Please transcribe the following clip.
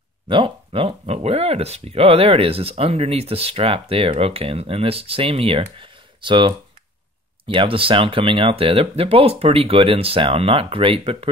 No, no, no. Where are the speakers? Oh, there it is. It's underneath the strap there. Okay, and this same here. So you have the sound coming out there. They're both pretty good in sound. Not great, but